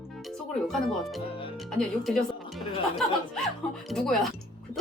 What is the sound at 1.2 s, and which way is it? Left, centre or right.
Music, left.